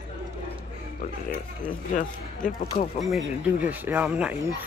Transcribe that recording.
It's just difficult for me to do this, y'all. I'm not used.